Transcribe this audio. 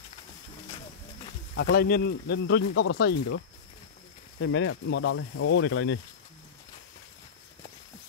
អាកន្លែងមានរុញដប់រស័យទៅទេមែនទេមកដល់ទេអូនេះកន្លែងនេះ។